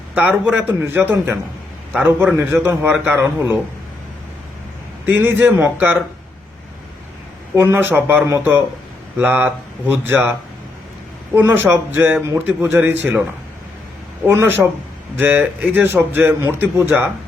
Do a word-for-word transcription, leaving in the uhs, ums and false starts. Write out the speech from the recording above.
তার উপরে এত নির্যাতন কেন? তার উপরে নির্যাতন হওয়ার কারণ হলো তিনি যে মক্কার অন্য সবার মতো লাত, হুজ্জা, অন্য সব যে মূর্তি পূজারই ছিল না, অন্য সব যে এই যে সব যে মূর্তি পূজা।